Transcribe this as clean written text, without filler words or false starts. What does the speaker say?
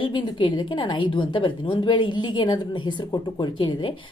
L ಬಿಂದು ಕೇಳಿದಕ್ಕೆ ನಾನು 5 ಅಂತ ಬರ್ತೀನಿ. ಒಂದು ವೇಳೆ ಇಲ್ಲಿಗೆ ಏನಾದರೂ ಹೆಸರು ಕೊಟ್ಟು ಕೇಳಿದರೆ.